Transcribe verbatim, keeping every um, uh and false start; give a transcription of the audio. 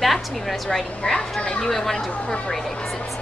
Back to me when I was writing Hereafter, and I knew I wanted to incorporate it because it's